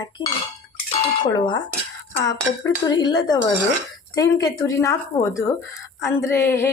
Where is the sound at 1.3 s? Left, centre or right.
Centre.